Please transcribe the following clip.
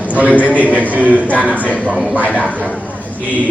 Cholangitis เนี่ยคือการอักเสบของ bile duct ครับที่